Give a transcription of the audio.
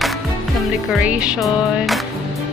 Some decoration.